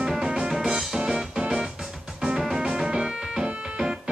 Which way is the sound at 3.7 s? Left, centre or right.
Centre.